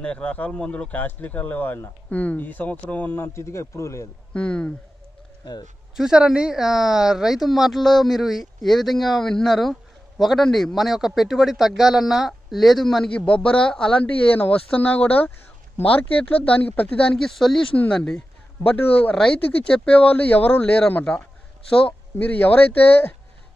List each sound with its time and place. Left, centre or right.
0.0 s speech: centre; by 4.1 s left
4.3 s speech: centre
5.4 s speech: left
5.9 s speech: centre; by 23.1 s left